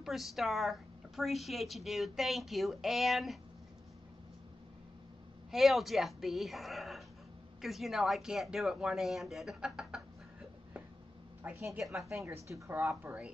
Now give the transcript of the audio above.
Superstar. Appreciate you, dude. Thank you. And hail Jeff B. Because you know I can't do it one-handed. I can't get my fingers to cooperate.